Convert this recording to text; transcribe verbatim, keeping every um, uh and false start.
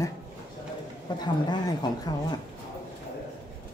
ก็ทำได้ของเขาอะ